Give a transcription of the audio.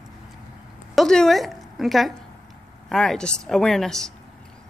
He'll do it. Okay. All right, just awareness.